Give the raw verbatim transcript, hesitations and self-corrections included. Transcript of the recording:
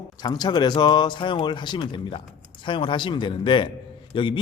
장착을 해서 사용을 하시면 됩니다. 사용을 하시면 되는데 여기.